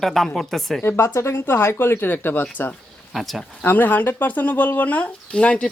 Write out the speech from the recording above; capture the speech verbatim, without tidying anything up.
দাম পড়তেছে। এই বাচ্চাটা কিন্তু হাই কোয়ালিটির একটা বাচ্চা। আচ্ছা, আমরা হান্ড্রেড পার্সেন্টও বলবো না, নাইনটি।